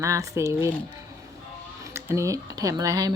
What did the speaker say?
หน้าเซเว่น อันนี้แถมอะไรให้